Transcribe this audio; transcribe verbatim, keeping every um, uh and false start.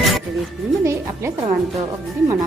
रेसिपीमध्ये आपल्या सर्वांचं अगदी मना.